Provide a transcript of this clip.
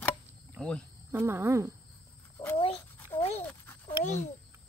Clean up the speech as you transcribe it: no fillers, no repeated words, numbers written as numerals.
Ui. Mama. Ui, ui, ui.